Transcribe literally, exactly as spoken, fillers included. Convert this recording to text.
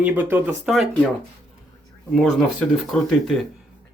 Нібито достатньо. Можна сюди вкрутити.